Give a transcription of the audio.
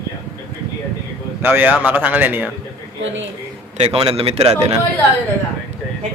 जाऊया, माका सांगले नाही. कोणी? ते कोणातलो मित्र आहे ना. जाऊया दादा.